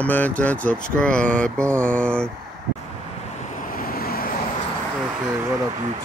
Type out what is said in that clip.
Comment and subscribe. Bye. Okay, what up, YouTube?